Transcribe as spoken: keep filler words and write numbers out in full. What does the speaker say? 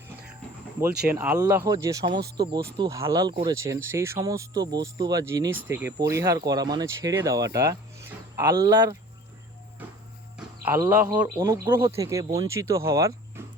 বলছেন, আল্লাহ যে সমস্ত বস্তু হালাল করেছেন সেই সমস্ত বস্তু বা জিনিস থেকে পরিহার করা মানে ছেড়ে দেওয়াটা আল্লাহর আল্লাহর অনুগ্রহ থেকে বঞ্চিত হওয়ার।